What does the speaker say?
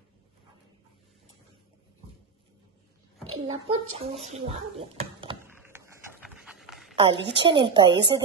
E la appoggiamo sull'audio. Alice nel paese.